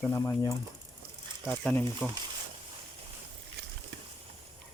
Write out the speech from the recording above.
Ito naman yung tatanim ko.